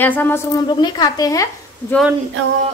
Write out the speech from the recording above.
ऐसा मशरूम हम लोग नहीं खाते हैं जो।